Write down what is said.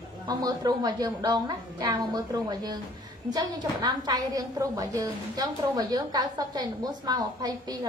មកមើលទ្រូងរបស់យើងម្ដងណាចាមកមើលទ្រូងរបស់យើងអញ្ចឹងយើងចាប់ផ្ដើមចែករាងទ្រូងរបស់យើងអញ្ចឹងទ្រូងរបស់យើង90ចែក4ស្មើ22។